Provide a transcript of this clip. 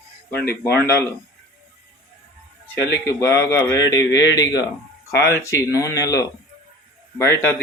ఇదిగోండి బోండాలు చలికి బాగా వేడి వేడిగా కాల్చి నూనెలో బయట.